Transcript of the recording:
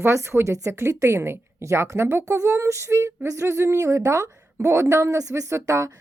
У вас сходяться клітини як на боковому шві, ви зрозуміли, да? Бо одна в нас висота,